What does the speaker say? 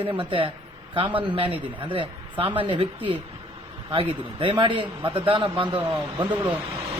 ಮತ್ತೆ common man ಇದ್ದೀನಿ, ಅಂದರೆ ಸಾಮಾನ್ಯ ವ್ಯಕ್ತಿ ಆಗಿದ್ದೀನಿ. ದಯಮಾಡಿ ಮತದಾನ ಬಂಧುಗಳು.